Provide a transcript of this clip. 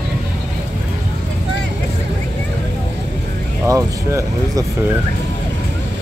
Oh shit, here's the food.